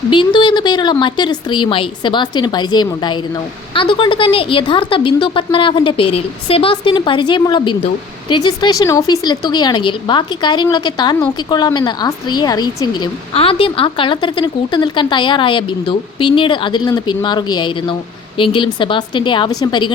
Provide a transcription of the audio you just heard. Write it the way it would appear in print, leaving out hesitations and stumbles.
ബിന്ദു എന്നു പേരുള്ള മറ്റൊരു സ്ത്രീയുമായി സെബാസ്റ്റ്യന് പരിചയമുണ്ടായിരുന്നു. അതുകൊണ്ട് തന്നെ യഥാർത്ഥ ബിന്ദു പത്മനാഭന്റെ പേരിൽ സെബാസ്റ്റ്യന് പരിചയമുള്ള ബിന്ദു രജിസ്ട്രേഷൻ ഓഫീസിലെത്തുകയാണെങ്കിൽ ബാക്കി കാര്യങ്ങളൊക്കെ താൻ നോക്കിക്കൊള്ളാമെന്ന് ആ സ്ത്രീയെ അറിയിച്ചെങ്കിലും ആദ്യം ആ കള്ളത്തരത്തിന് കൂട്ടുനിൽക്കാൻ തയ്യാറായ ബിന്ദു പിന്നീട് അതിൽ നിന്ന് പിന്മാറുകയായിരുന്നു. എങ്കിലും സെബാസ്റ്റ്യന്റെ ആവശ്യം.